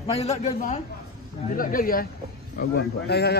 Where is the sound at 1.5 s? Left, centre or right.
Left.